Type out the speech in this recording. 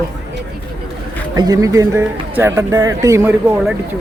അയ്യം വിജയന്ത് ചേട്ടന്റെ ടീം ഒരു ഗോൾ അടിച്ചു.